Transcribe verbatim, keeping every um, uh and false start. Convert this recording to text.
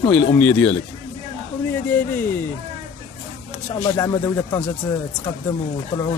شنو هي الأمنية ديالك؟ الأمنية ديالي ان شاء الله العام هذا ولاد طنجه تقدم ونطلعوا.